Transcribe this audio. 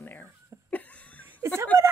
There. Is that what